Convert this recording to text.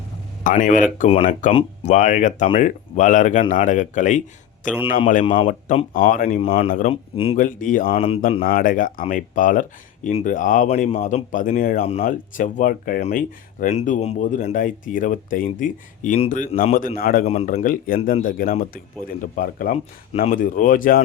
அனைவருக்கும் வணக்கம். வாழ்க தமிழ், வளர்க நாடகக்கலை. திருவண்ணாமலை மாவட்டம் ஆரணி மாநகரம் உங்கள் டி ஆனந்தன் நாடக அமைப்பாளர். இன்று ஆவணி மாதம் 17ஆம் நாள் செவ்வாய்க்கிழமை 2/9/2025. இன்று நமது நாடக மன்றங்கள் எந்தெந்த கிராமத்துக்கு போகுது என்று பார்க்கலாம். நமது ரோஜா.